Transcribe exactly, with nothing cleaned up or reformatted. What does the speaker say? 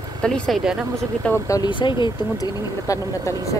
Talisay da na mo sa gitawag talisay kay tungod sa ining tanom na talisay.